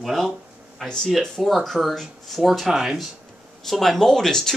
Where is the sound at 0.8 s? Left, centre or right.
Centre.